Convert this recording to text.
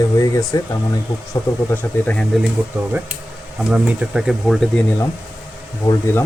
হয়ে গেছে, তার মানে খুব সতর্কতার সাথে এটা হ্যান্ডেলিং করতে হবে। আমরা মিটারটাকে ভোল্টে দিয়ে নিলাম, ভোল্ট দিলাম।